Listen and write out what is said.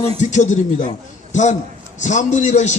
비켜드립니다. 단 3분 1은.